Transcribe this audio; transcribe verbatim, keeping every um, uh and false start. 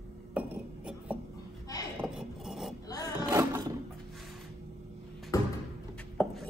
Hey, hello.